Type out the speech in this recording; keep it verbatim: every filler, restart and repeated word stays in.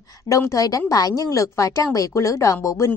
đồng thời đánh bại nhân lực và trang bị của lữ đoàn bộ binh.